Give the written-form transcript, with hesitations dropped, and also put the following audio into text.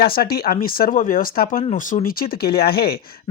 यासाठी आम्ही सर्व व्यवस्थापन सुनिश्चित केले आहे.